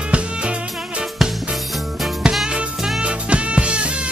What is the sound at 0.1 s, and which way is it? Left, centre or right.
Music, centre.